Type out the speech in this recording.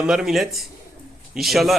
Selamlar millet. İnşallah.